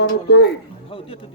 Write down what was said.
कोळी.